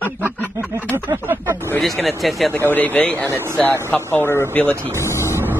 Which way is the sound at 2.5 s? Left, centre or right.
Left.